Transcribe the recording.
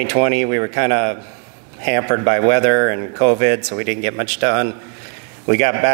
2020, we were kind of hampered by weather and COVID, so we didn't get much done. We got back.